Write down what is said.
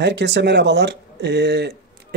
Herkese merhabalar.